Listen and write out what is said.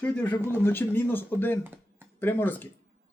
Сьогодні вже було вночі -1. Приморозки.